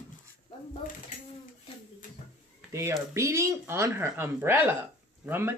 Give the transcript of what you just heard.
They are beating on her umbrella. Rumba.